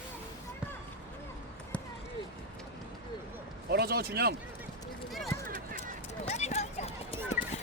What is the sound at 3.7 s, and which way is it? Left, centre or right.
Speech, right.